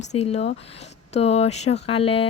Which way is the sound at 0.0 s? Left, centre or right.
Left.